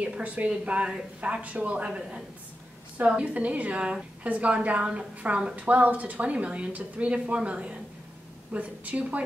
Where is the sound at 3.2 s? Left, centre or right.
Right.